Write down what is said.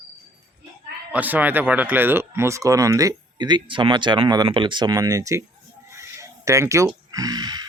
వర్షం అయితే పడట్లేదు, మూసుకొని ఉంది. ఇది సమాచారం మదనపల్లికి సంబంధించి. Thank you.